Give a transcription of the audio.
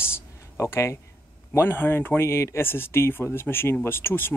Okay, 128 SSD for this machine was too small.